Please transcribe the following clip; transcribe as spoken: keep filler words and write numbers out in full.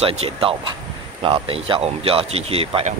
算捡到吧。那等一下我们就要进去拜。